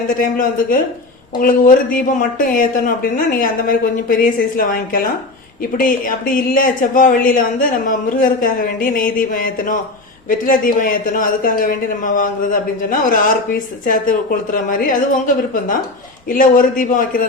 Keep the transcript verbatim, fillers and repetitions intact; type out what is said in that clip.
அந்த டைமில் வந்து உங்களுக்கு ஒரு தீபம் மட்டும் ஏற்றணும் அப்படின்னா நீங்கள் அந்த மாதிரி கொஞ்சம் பெரிய சைஸில் வாங்கிக்கலாம். இப்படி அப்படி இல்லை, செவ்வாய் வெள்ளியில் வந்து நம்ம முருகருக்காக வேண்டி நெய் தீபம் ஏற்றணும், வெற்றிலை தீபம் ஏற்றணும், அதுக்காக வேண்டி நம்ம வாங்குறது அப்படின்னு சொன்னால் ஒரு ஆறு பீஸ் சேர்த்து கொளுத்துற மாதிரி, அது உங்கள் விருப்பம் தான். இல்லை ஒரு தீபம் வைக்கிறது.